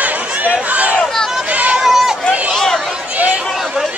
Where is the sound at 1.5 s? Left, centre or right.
Right.